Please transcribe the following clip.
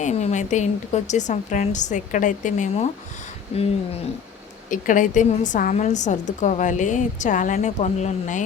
మేమైతే ఇంటికి వచ్చేసాం ఫ్రెండ్స్. ఇక్కడైతే మేము సామాన్లు సర్దుకోవాలి, చాలానే పనులు ఉన్నాయి.